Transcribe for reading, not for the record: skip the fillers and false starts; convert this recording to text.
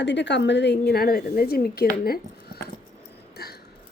അതിന്റെ കമ്മൽ ഇങ്ങനെയാണ് വരുന്നത്, ജിമിക്കി തന്നെ.